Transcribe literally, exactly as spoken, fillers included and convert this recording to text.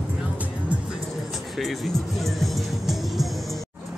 Crazy.